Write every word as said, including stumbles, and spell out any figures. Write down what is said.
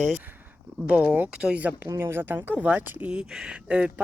Bo ktoś zapomniał zatankować i y,